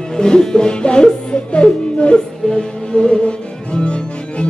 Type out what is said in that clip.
De nuestra causa, de nuestro amor.